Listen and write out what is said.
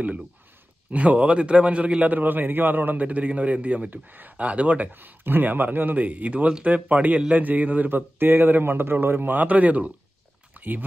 ഇല്ലല്ലോ. ലോകത്ത് ഇത്രയും മനുഷ്യർക്ക് ഇല്ലാത്തൊരു പ്രശ്നം എനിക്ക് മാത്രം ഉണ്ടെന്ന് തെറ്റിദ്ധരിക്കുന്നവരെ എന്ത് ചെയ്യാൻ പറ്റും? അത് പോട്ടെ, ഞാൻ പറഞ്ഞു വന്നതേ, ഇതുപോലത്തെ പണിയെല്ലാം ചെയ്യുന്നത് ഒരു പ്രത്യേകതരം മണ്ടത്തിലുള്ളവർ മാത്രമേ ചെയ്യത്തുള്ളൂ.